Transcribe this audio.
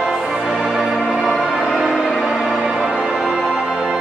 (no speech)